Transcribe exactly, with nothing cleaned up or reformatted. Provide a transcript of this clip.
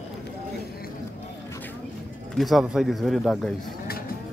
This other side is very dark, guys.